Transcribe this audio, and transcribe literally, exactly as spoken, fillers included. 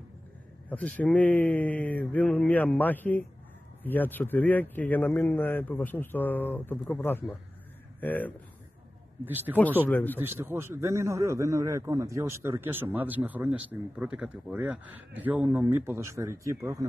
Αυτή τη στιγμή δίνουν μία μάχη για τη σωτηρία και για να μην υποβιβαστούν στο τοπικό πρωτάθλημα. Ε, Δυστυχώς, πώς το βλέπεις αυτό; Δυστυχώς δεν είναι ωραίο, δεν είναι ωραία εικόνα. Δύο ιστορικές ομάδες με χρόνια στην πρώτη κατηγορία, δύο νομοί ποδοσφαιρικοί που έχουν.